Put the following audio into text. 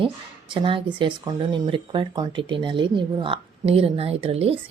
ಚೆನ್ನಾಗಿ ಸೇರಿಸ್ಕೊಂಡು ನಿಮ್ಮ ರಿಕ್ವೈರ್ಡ್ ಕ್ವಾಂಟಿಟಿನಲ್ಲಿ ನೀವು ನೀರನ್ನು ಇದರಲ್ಲಿ.